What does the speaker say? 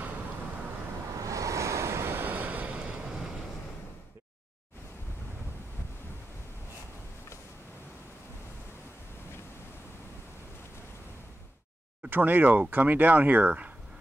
A tornado coming down here.